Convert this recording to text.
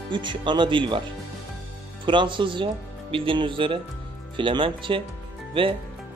3 ana dil var. Fransızca bildiğiniz üzere, Flemenkçe ve